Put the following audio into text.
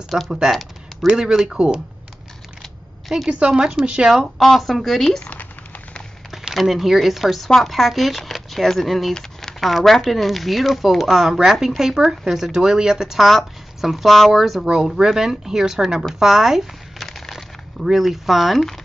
Stuff with that. Really, really cool. Thank you so much, Michelle. Awesome goodies. And then here is her swap package. She has it in these, wrapped it in this beautiful wrapping paper. There's a doily at the top, some flowers, a rolled ribbon. Here's her number 5. Really fun.